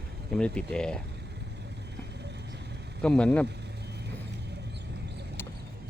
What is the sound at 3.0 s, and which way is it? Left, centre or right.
Speech, centre.